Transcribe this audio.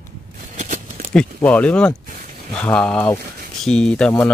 Ih, wow, lihat teman-teman. Wow, kita